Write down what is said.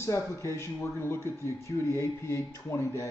This application, we're going to look at the Acuity AP820-